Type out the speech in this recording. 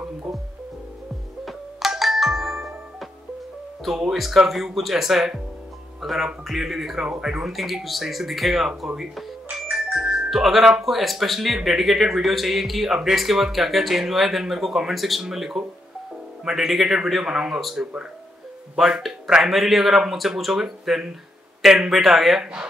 तुमको। तो इसका व्यू कुछ ऐसा है, अगर आपको क्लियरली दिख रहा हो। I don't think कि कुछ सही से दिखेगा आपको अभी। तो अगर आपको स्पेशली एक डेडिकेटेड वीडियो चाहिए कि अपडेट्स के बाद क्या क्या चेंज हुआ है, then मेरे को कमेंट सेक्शन में लिखो, मैं डेडिकेटेड वीडियो बनाऊंगा उसके ऊपर। बट प्राइमरीली अगर आप मुझसे पूछोगे then 10 bit आ गया।